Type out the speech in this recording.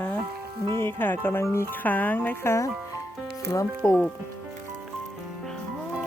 นี่ค่ะกำลังมีค้างนะคะ เริ่มปลูก